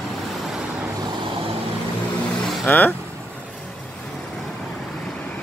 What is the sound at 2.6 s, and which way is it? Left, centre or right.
Speech, left.